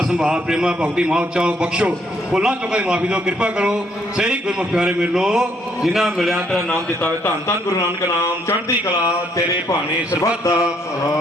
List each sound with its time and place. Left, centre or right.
0.2 s a man's voice: centre
10.2 s a man's voice: left